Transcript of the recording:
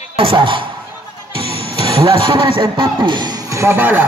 Last 2 minutes and 50. Kabala.